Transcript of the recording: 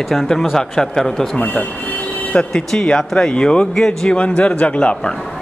त्याच्यानंतर मग साक्षात्कार होतो असं म्हणतात. तर तिची यात्रा योग्य जीवन जर जगलं आपण.